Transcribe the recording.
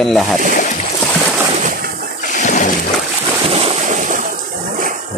Lahat.